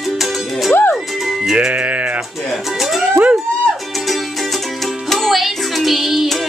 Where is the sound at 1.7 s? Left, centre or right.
Right.